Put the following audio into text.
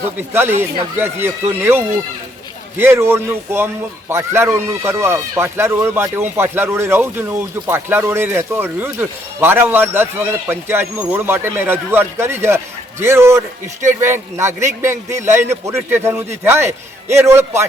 45 89 190. જે રોડનું કોમ પાછલા રોડનું કરવા, પાછલા રોડ માટે હું પાછલા રોડે રહું છું ને હું જો પાછલા રોડે રહેતો રહ્યું છું. વારંવાર 10 વખત પંચાયતમાં રોડ માટે મેં રજૂઆત કરી છે. જે road state bank, નાગરિક બેંકથી લઈને પોલીસ સ્ટેશન સુધી થાય એ રોડ.